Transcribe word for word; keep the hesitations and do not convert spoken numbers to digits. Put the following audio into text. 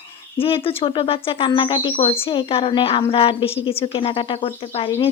যেহেতু ছোট বাচ্চা কান্নাকাটি করছে, এই কারণে আমরা আর বেশি কিছু কেনাকাটা করতে পারিনি।